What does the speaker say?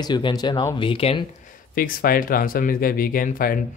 You can say now we can fix file transfer, means guys we can find.